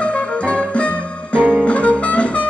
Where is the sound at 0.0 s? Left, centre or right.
Left.